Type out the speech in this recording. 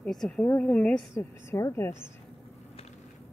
It's a horrible mist of smart dust.